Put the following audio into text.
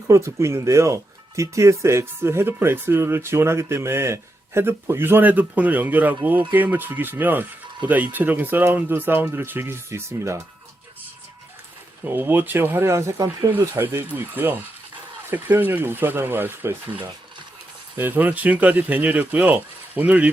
스피커로 듣고 있는데요. DTS X 헤드폰 X를 지원하기 때문에 유선 헤드폰을 연결하고 게임을 즐기시면 보다 입체적인 서라운드 사운드를 즐기실 수 있습니다. 오버워치의 화려한 색감 표현도 잘 되고 있고요. 색 표현력이 우수하다는 걸 알 수가 있습니다. 네, 저는 지금까지 데니얼이었고요. 오늘.